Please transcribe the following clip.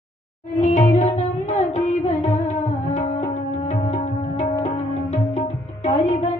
ನೀರು ನಮ್ಮ ಜೀವನ. ಹರಿವ.